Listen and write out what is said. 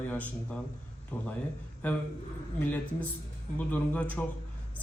Yaşından dolayı. Ve milletimiz bu durumda çok.